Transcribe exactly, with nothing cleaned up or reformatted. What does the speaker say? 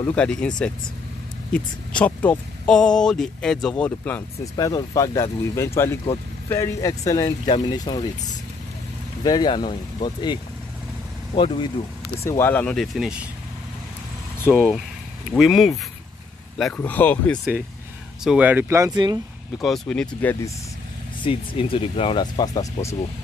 Look at the insects. It chopped off all the heads of all the plants, in spite of the fact that we eventually got very excellent germination rates. Very annoying, but hey, what do we do? They say wahala no dey finish. So we move, like we always say. So we are replanting because we need to get these seeds into the ground as fast as possible.